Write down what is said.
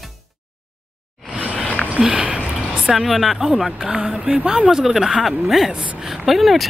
Samuel and I, oh my God, babe, why am I looking a hot mess? Why you never